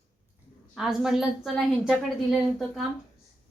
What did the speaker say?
आज म्हणलं चला ह्यांच्याकडे दिलेलं होतं काम.